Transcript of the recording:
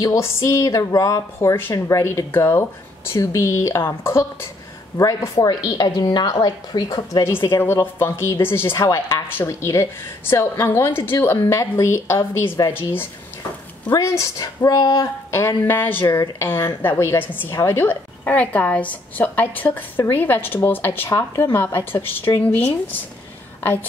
You will see the raw portion ready to go to be cooked right before I eat. I do not like pre-cooked veggies. They get a little funky. This is just how I actually eat it. So I'm going to do a medley of these veggies, rinsed, raw, and measured, and that way you guys can see how I do it. All right, guys, so I took three vegetables, I chopped them up. I took string beans, I